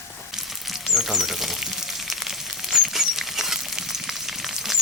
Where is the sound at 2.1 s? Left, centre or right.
Centre.